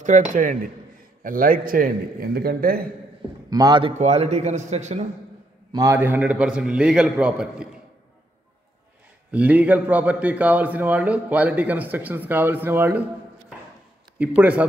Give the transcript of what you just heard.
Subscribe చేయండి, like చేయండి. ఎందుకంటే మాది క్వాలిటీ కన్స్ట్రక్షన్, మాది 100% legal property. Legal property కావాల్సిన వాళ్ళు, క్వాలిటీ కన్స్ట్రక్షన్స్ కావాల్సిన వాళ్ళు ఇప్పుడే.